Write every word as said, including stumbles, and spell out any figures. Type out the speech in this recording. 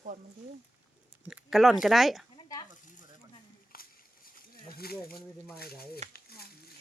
กระล่อนก็ได้ ทีแรกมันไม่ได้ไม้ใด